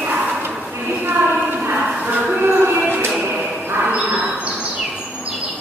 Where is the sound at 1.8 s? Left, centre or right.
Right.